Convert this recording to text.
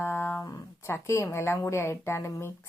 ചക്കയും എല്ലാം കൂടി ആയിട്ടാണ് മിക്സ്.